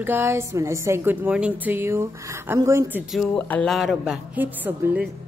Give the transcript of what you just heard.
Guys, when I say good morning to you, I'm going to do a lot of heaps of